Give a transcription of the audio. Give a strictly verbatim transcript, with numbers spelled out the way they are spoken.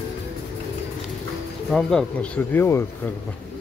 Стандартно все делают, как бы.